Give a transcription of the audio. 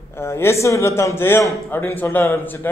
இயேசுவின் ரத்தம் ஜெயம் அப்படின்னு சொல்ல ஆரம்பிச்சிட்டேன்.